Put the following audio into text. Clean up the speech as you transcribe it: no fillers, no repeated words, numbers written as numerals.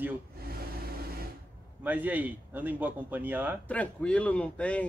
Mas e aí, anda em boa companhia lá? Tranquilo, não tem.